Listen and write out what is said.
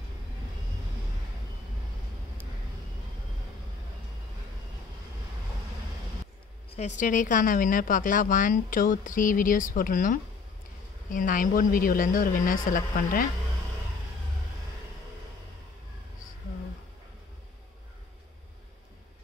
So எஸ்டர்டேக்கான winner பார்க்கலாம். 1 2 3 videos போட்டிருந்தோம். இந்த ஐம்போன் வீடியோலேருந்து ஒரு வின்னர் செலக்ட் பண்ணுறேன். ஸோ.